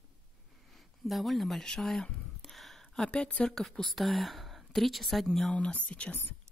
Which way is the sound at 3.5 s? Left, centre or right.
Centre.